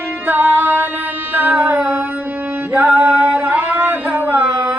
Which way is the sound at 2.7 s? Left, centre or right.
Right.